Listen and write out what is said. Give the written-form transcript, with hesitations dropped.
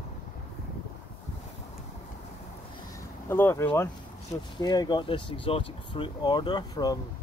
Hello everyone. So today I got this exotic fruit order from